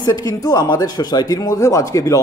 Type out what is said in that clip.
Set কিন্তু আমাদের সোসাইটির মধ্যেও আজকে।